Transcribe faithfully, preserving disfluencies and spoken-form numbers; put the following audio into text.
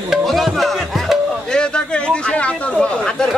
এ দেখো এই যে আতর ঘর। আতর।